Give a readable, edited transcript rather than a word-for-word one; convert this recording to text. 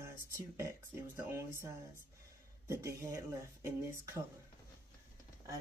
Size 2X. It was the only size that they had left in this color. I